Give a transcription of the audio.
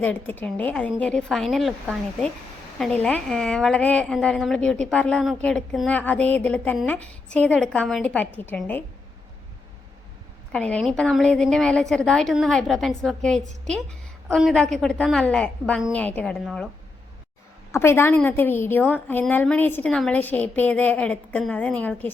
ചെയ്തെടുത്തിട്ടുണ്ട്. അതിന്റെ ഒരു ഫൈനൽ ലുക്കാണിത്. കണ്ടില്ലേ? വളരെ എന്താ പറയുക, നമ്മൾ ബ്യൂട്ടി പാർലറിൽ നോക്കി എടുക്കുന്ന അതേ ഇതിൽ തന്നെ ചെയ്തെടുക്കാൻ വേണ്ടി പറ്റിയിട്ടുണ്ട്. കണ്ടില്ലേ? ഇനിയിപ്പോൾ നമ്മൾ ഇതിന്റെ മേലെ ചെറുതായിട്ടൊന്ന് ഹൈബ്രോ പെൻസിലൊക്കെ വെച്ചിട്ട് ഒന്ന് ഇതാക്കി കൊടുത്താൽ നല്ല ഭംഗിയായിട്ട് കിടന്നോളും. അപ്പോൾ ഇതാണ് ഇന്നത്തെ വീഡിയോ. നെൽമണി വെച്ചിട്ട് നമ്മൾ ഷേപ്പ് ചെയ്ത് എടുക്കുന്നത് നിങ്ങൾക്ക്.